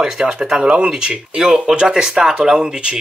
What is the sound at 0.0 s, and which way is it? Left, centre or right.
Speech, centre.